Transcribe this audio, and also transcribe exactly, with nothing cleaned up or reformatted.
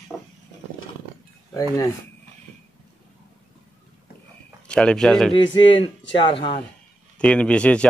कहीं नहीं। चालीस पचास। तीन बीसी चार हार। तीन बीसी।